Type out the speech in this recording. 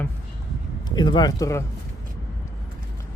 Інвертора.